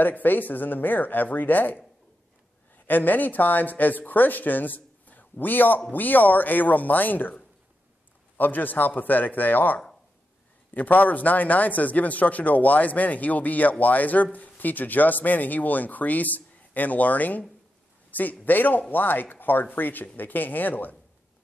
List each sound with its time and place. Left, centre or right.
0.0 s speech: left
2.9 s speech: left
8.4 s speech: left